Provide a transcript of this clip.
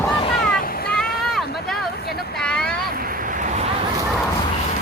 บางจ้า มาเด้อ มากินนำกัน.